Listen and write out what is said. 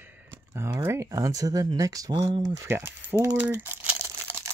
Alright, on to the next one. We've got 4.